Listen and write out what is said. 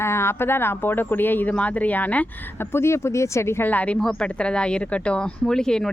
அப்போ தான் நான் போடக்கூடிய இது மாதிரியான புதிய புதிய செடிகள் அறிமுகப்படுத்துகிறதா இருக்கட்டும், மூலிகையினுடைய.